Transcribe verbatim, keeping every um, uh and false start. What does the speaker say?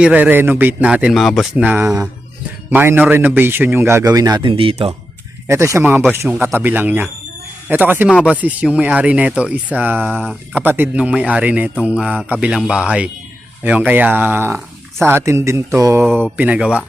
I-renovate natin, mga boss, na minor renovation yung gagawin natin dito. Ito siya, mga boss, yung katabi lang niya. Ito kasi, mga boss, is yung may-ari nito is ah, kapatid nung may-ari nitong ah, kabilang bahay. Ayun, kaya sa atin din to pinagawa.